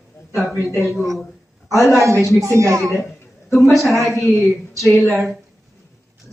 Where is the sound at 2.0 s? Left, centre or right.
Right.